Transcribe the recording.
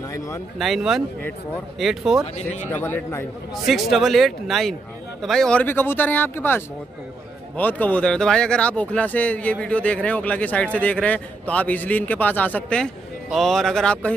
91 91 84 84 6889 6889। तो भाई और भी कबूतर हैं आपके पास? बहुत कबूतर। बहुत कबूतर हैं। तो भाई अगर आप ओखला से ये वीडियो देख रहे हैं, ओखला की साइड से देख रहे हैं, तो आप इजीली इनके पास आ सकते हैं। और अगर आप कहीं